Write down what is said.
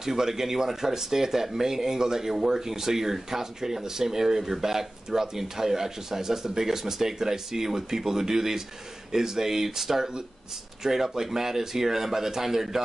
To, but again, you want to try to stay at that main angle that you're working so you're concentrating on the same area of your back throughout the entire exercise. That's the biggest mistake that I see with people who do these, is they start straight up like Matt is here, and then by the time they're done,